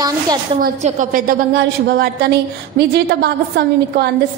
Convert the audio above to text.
దానికి అర్థం వచ్చి ఒక పెద్ద బంగారు శుభవార్తని మీ జీవిత భాగస్వామి మీకు అందిస్తారు.